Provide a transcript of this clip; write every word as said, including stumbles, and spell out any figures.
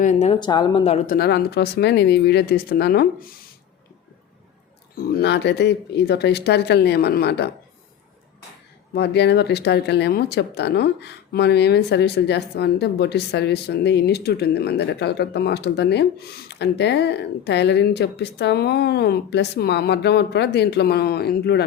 ఏందని చాలామంది అడుగుతున్నారు. అందుకోసమే నేను ఈ వీడియో తీస్తున్నాను. నాకైతే ఇది ఒక హిస్టారికల్ నేమ్ అనమాట. వర్డి అనేది ఒక హిస్టారికల్ నేమ్ చెప్తాను. మనం ఏమేమి సర్వీసులు చేస్తామంటే బొటిక్ సర్వీస్ ఉంది, ఇన్స్టిట్యూట్ ఉంది మన దగ్గర కలకత్తా మాస్టర్లతోని. అంటే టైలరింగ్ చెప్పిస్తాము, ప్లస్ మా మగ్గం వర్క్ కూడా దీంట్లో మనం ఇంక్లూడ్.